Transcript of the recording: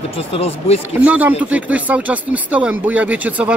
Przez te rozbłyski. No tam tutaj ktoś cały czas tym stołem, bo ja wiecie co.